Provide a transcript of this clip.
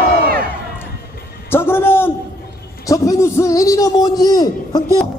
자, 그러면 적폐뉴스 1위는 뭔지 함께.